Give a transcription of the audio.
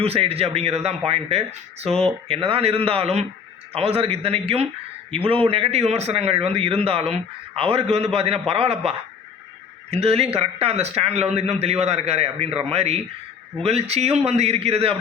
Use ஆகிடுச்சு அப்படிங்கிறது தான் பாயிண்ட்டு. ஸோ என்னதான் இருந்தாலும் கமல் சாருக்கு இத்தனைக்கும் இவ்வளோ நெகட்டிவ் விமர்சனங்கள் வந்து இருந்தாலும் அவருக்கு வந்து பார்த்தீங்கன்னா பரவாயில்லப்பா, இந்த இதுலேயும் கரெக்டாக அந்த ஸ்டாண்டில் வந்து இன்னும் தெளிவாக தான் இருக்காரு அப்படின்ற மாதிரி புகழ்ச்சியும் வந்து இருக்கிறது.